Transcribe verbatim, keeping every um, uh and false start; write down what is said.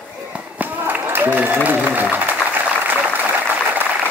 De Mary.